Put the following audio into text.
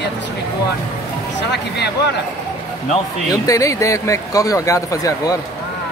Será que vem agora? Não sei. Eu não tenho nem ideia qual jogada fazer agora.